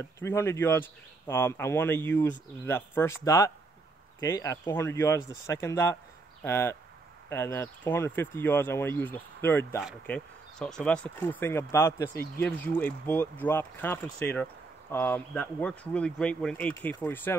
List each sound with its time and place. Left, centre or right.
0.0 s speech: centre